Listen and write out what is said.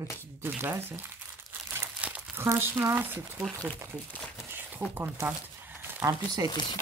Le kit de base. Franchement, c'est trop, trop, trop. Je suis trop contente. En plus, ça a été super.